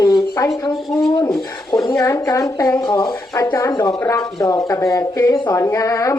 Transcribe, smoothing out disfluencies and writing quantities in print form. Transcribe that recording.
ไปทางพู้น ผลงานการแต่งของอาจารย์ดอกรักดอกตะแบกเกสรงาม